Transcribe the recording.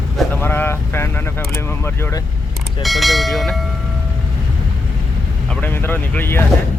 અને તમારા ફ્રેન્ડ અને ફેમિલી મેમ્બર જોડે શેર કરજો વિડીયોને. આપણે મિત્રો નીકળી ગયા છે.